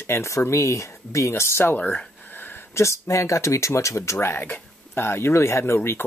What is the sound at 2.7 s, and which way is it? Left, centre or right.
Speech, left.